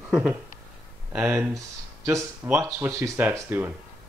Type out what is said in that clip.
And just watch what she starts doing.